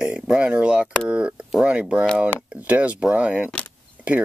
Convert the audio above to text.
Brian Urlacher, Ronnie Brown, Dez Bryant, Peter.